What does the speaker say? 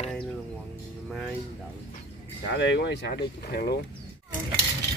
Mai nó quằn mai đậu. Xả đi quá, xả đi chút hàng luôn.